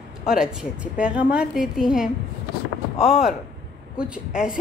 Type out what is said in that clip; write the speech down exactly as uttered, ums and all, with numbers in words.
और अच्छे अच्छे पैगामात देती हैं और कुछ ऐसे।